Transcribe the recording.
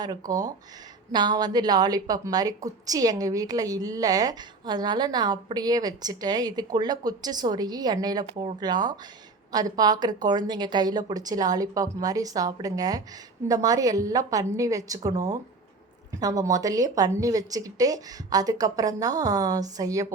இருக்கும். நான் வந்து லாலிபப் மாதிரி குச்சி எங்கள் வீட்டில் இல்லை, அதனால் நான் அப்படியே வச்சுட்டேன். இதுக்குள்ளே குச்சி சொருகி எண்ணெயில் போடலாம். அது பார்க்குற குழந்தைங்க கையில் பிடிச்சி லாலிபாப் மாதிரி சாப்பிடுங்க. இந்த மாதிரி எல்லாம் பண்ணி வச்சுக்கணும். நம்ம முதல்லயே பண்ணி வச்சுக்கிட்டு அதுக்கப்புறம்தான் செய்ய.